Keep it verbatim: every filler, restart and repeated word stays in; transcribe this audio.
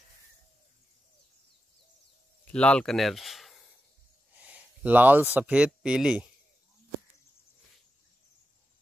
लाल कनेर, लाल सफ़ेद पीली।